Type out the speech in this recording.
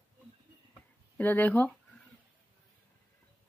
इधर देखो।